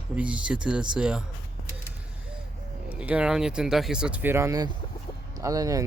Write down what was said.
Widzicie tyle co ja. Generalnie ten dach jest otwierany, ale nie.